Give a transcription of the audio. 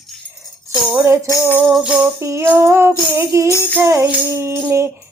1600 ગોપીઓ ભેગી થઈને.